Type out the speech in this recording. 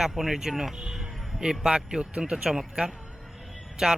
যাপনের জন্য এই পার্কটি অত্যন্ত চমৎকার।